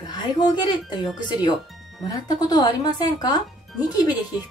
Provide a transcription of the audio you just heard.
配合ゲルというお薬をもらったことはありませんか？ニキビで皮膚